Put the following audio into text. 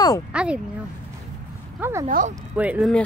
I don't even know. I don't know. Wait, let me.